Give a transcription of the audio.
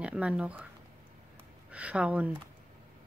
Ja immer noch schauen.